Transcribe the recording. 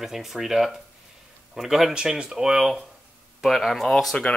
Everything freed up. I'm going to go ahead and change the oil, but I'm also going